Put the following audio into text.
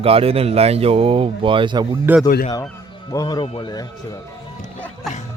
ગાડીઓની line જો, ઓ ભાઈ સાહેબ, ઉડે તો જાય બહરો બોલે.